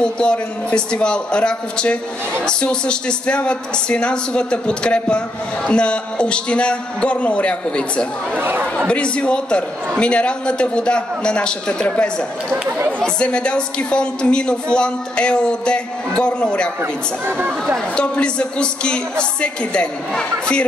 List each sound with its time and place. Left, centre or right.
0.0 s a man's voice: centre
8.4 s speech: right
8.7 s a man's voice: centre
12.6 s speech: right
13.0 s a man's voice: centre
17.9 s a man's voice: centre